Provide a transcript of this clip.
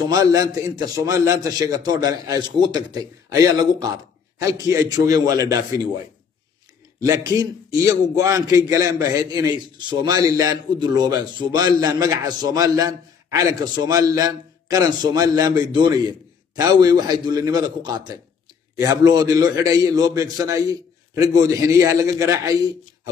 Somalilaanta inta Somalilaanta sheegatoo dhan ay iskugu tagtay ayaa lagu qaaday. Halkii ay joogeen waa la dhaafini waaye, laakiin iyagu go'aankay galeen bay ahayd inay Somaliland u duloobaan. Somaliland, magaca Somaliland, calanka Somaliland, qaran Somaliland bay doonayeen. Taa wey waxay dulinimada ku qaateen ee hablahoodii loo xidhayey, loo beegsanayey, raggoodii xiniyaha laga garaacayey.